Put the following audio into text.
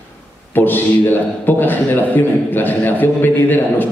Por si de las pocas generaciones, de la generación venidera, los